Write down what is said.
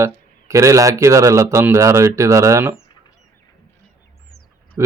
ಕೆರೆಯಲ್ಲಿ ಹಾಕಿದಾರೆಲ್ಲ ತಂದು ಯಾರೋ ಇಟ್ಟಿದ್ದಾರೆ ಏನೋ.